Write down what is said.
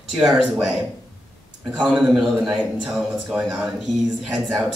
2 hours away. I call him in the middle of the night and tell him what's going on, and he heads out.